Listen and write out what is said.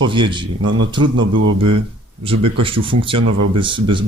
Spowiedzi. No trudno byłoby, żeby Kościół funkcjonował bez